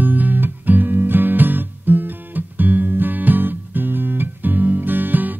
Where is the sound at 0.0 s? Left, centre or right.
Right.